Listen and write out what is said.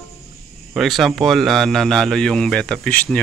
For example, nanalo yung betta fish nyo.